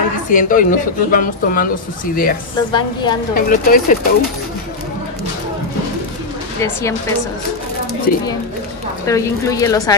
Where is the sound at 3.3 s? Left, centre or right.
Left.